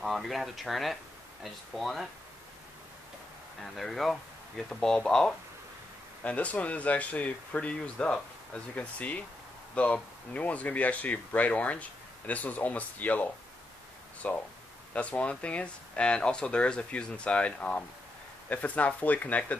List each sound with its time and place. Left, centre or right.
0.0 s speech: centre
3.6 s speech: centre
10.3 s speech: left